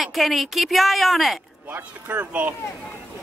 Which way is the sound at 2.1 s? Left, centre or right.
Right.